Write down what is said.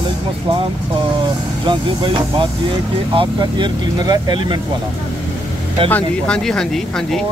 वालेकुम अस्सलाम। जहांज़ेब भाई, बात यह है कि आपका एयर क्लीनर है एलिमेंट वाला। हाँ जी, हाँ जी, हाँ जी, हाँ जी।